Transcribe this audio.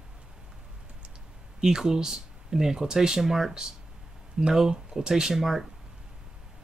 equals, and then quotation marks, no, quotation mark.